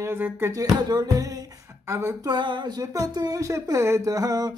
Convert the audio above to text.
Que tu es jolie. Avec toi, je peux tout, je peux tout.